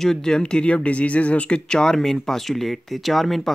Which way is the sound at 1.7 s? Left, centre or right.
Centre.